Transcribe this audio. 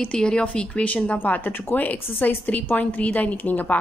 Theory of equation தான் பார்த்துட்ருக்கோம். Exercise 3.3 தான் இன்றைக்கி நீங்கள்.